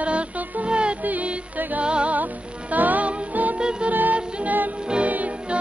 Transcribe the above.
Що свети и сега, там да те срещнем.